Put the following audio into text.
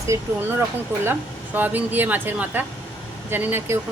একটু অন্যরকম করলাম, সয়াবিন দিয়ে মাছের মাথা। জানি না কেউ।